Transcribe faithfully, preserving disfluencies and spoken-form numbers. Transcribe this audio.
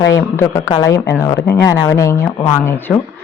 കളയും, ഇതൊക്കെ കളയും എന്ന് പറഞ്ഞു. ഞാൻ അവനെ ഇങ്ങ് വാങ്ങിച്ചു.